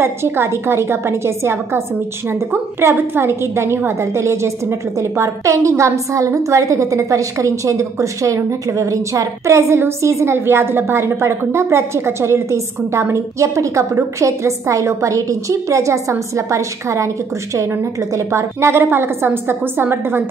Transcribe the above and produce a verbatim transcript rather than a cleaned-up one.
ప్రత్యేక అధికారిగా పనిచేసే అవకాశం ఇచ్చినందుకు ప్రభుత్వానికి ధన్యవాదాలు తెలియజేస్తున్నట్లు తెలిపారు. పెండింగ్ అంశాలను త్వరితగతిన పరిష్కరించేందుకు కృషి చేయనున్నట్లు వివరించారు. ప్రజలు సీజనల్ వ్యాధుల బారిన పడకుండా ప్రత్యేక చర్యలు తీసుకుంటామని, ఎప్పటికప్పుడు క్షేత్రస్థాయిలో పర్యటించి ప్రజా సమస్యల పరిష్కారానికి కృషి చేయనున్నట్లు తెలిపారు. నగరపాలక సంస్థకు సమర్థవంత